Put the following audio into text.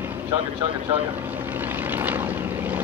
Chugga, chugga, chugga.